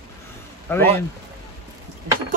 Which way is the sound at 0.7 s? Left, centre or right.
Centre.